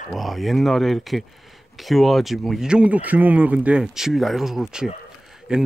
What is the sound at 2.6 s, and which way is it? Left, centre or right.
Speech, centre.